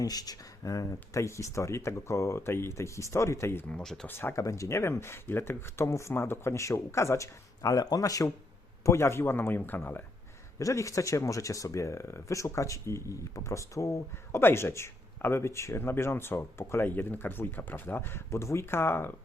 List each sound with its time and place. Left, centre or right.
0.0 s speech: left
3.7 s speech: centre
4.0 s speech: left
4.4 s speech: left
8.8 s speech: left
10.6 s speech: left